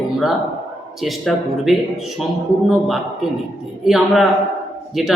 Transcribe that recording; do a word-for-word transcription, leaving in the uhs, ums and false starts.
তোমরা চেষ্টা করবে সম্পূর্ণ বাক্যে লিখতে। এই আমরা যেটা।